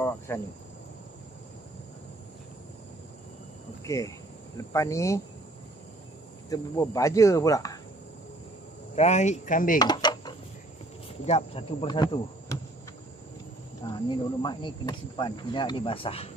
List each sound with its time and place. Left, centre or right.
0.3 s speech: centre
3.8 s speech: centre
6.5 s speech: centre
8.9 s speech: left
9.8 s a sound: centre
11.2 s speech: left
13.8 s speech: centre